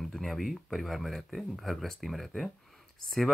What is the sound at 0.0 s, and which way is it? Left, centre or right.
Speech, centre.